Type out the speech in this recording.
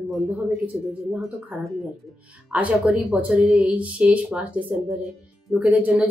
বন্ধ হবে, কিছুদের জন্য হয়তো খারাপ নিয়ে আসবে। আশা করি বছরের এই শেষ মাস ডিসেম্বরে লোকেদের জন্য।